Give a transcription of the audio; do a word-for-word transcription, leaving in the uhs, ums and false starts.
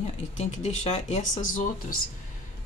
E tem que deixar essas outras.